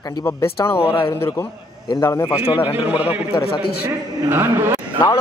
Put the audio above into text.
கண்டிப்பாக பெஸ்ட்டான ஓவராக இருந்திருக்கும். இருந்தாலுமே ஃபர்ஸ்ட் ஓவரில் 2 ரன் மட்டும் தான் கொடுத்தாரு சதீஷ். 4.